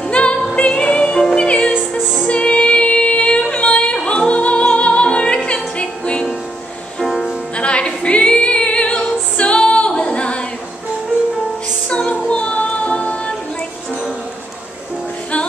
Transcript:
Nothing is the same. My heart can take wing, and I'd feel so alive if someone like you found.